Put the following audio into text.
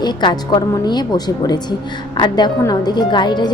কাজকর্ম নিয়ে বসে পড়েছি। আর দেখো না ওদিকে গাড়িটা।